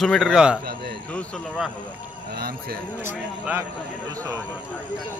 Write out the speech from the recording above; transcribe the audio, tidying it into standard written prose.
Metre का। 200 लड़ा होगा। आराम से। 200 होगा।